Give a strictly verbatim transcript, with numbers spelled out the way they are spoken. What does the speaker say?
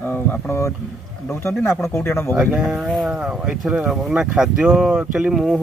ଆପଣ ଦେଉଛନ୍ତି ନା ଆପଣ କେଉଁଠି ଆପଣ? ଆଜ୍ଞା, ଏଥିରେ ନା ଖାଦ୍ୟ ଆକ୍ଚୁଆଲି ମୁଁ।